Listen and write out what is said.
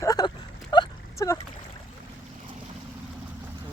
잠깐.